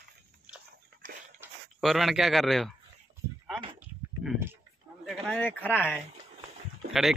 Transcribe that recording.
Foreman क्या कर रहे हो? हम देख रहे हैं खड़ा है। खड़े।